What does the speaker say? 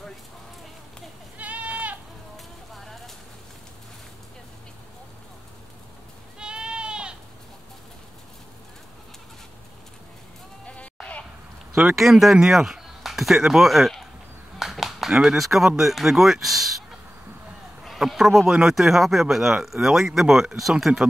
So we came down here to take the boat out, and we discovered that the goats are probably not too happy about that. They like the boat, it's something for